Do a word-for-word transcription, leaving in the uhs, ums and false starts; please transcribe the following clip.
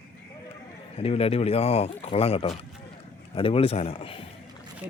അടിപൊളി അടിപൊളി. ആ കൊള്ളാം കേട്ടോ, അടിപൊളി സാധനമാണ്.